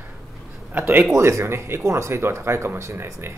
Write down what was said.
あとエコーですよね。エコーの精度は高いかもしれないですね。